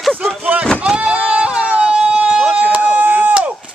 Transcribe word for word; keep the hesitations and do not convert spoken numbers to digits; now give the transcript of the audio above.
Suplex! Oh! Fucking hell, dude.